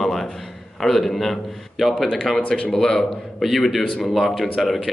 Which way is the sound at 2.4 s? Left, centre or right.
Left.